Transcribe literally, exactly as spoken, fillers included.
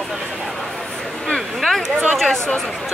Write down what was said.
嗯，你刚刚说就说什么？